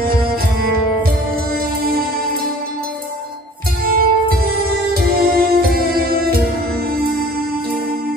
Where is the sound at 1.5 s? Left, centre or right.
Right.